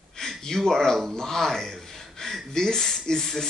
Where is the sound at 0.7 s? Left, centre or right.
Centre.